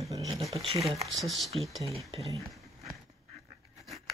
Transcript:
Agora já dá pra tirar essas fitas aí, peraí.